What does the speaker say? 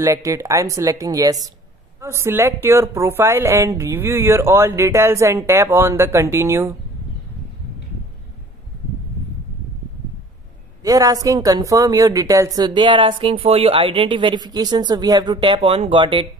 Select it. I am selecting yes. Now select your profile and review your all details and tap on the continue. They are asking confirm your details, so they are asking for your identity verification, so we have to tap on got it.